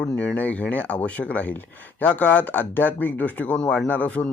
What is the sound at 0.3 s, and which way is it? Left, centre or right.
Speech, left.